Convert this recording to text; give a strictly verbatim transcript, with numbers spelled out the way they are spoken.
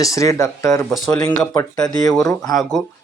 Shri doctor Basavalinga Pattadevaru ಹಾಗೂ.